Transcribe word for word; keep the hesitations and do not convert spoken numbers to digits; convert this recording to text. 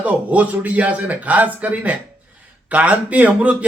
તો હોશ ઉડી ગયા છે ને ખાસ કરીને કાંતિ અમૃત.